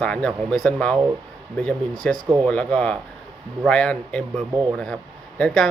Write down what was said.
านอย่างของเมสันเมาท์เบนจามินเชสโกแล้วก็ไบรอันเอมเบอร์โมนะครับแดนกลาง